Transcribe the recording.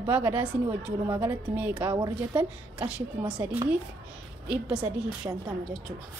Abbaa gadaa isinii wajji walumaa galatti meeqa warri jettan, qarshii 3,350 jechuudha.